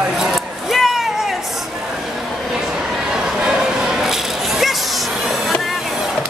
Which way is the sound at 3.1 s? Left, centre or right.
Centre.